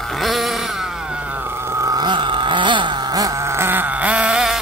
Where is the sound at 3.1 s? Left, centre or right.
Right.